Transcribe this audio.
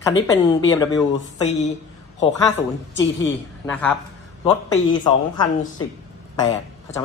คันนี้เป็น BMW C650 GT นะครับ รถปี 2018 ถ้าจำ